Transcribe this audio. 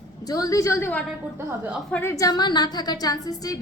জলদি জলদি অর্ডার করতে হবে, অফারের জামা না থাকার চান্সেসটাই।